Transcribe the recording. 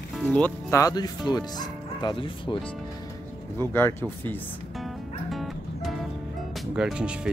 Lotado de flores, lotado de flores. O lugar que eu fiz, o lugar que a gente fez.